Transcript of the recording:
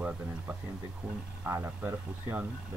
Pueda tener el paciente a la perfusión.